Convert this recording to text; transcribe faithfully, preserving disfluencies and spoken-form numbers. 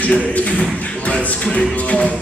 J, let's make love.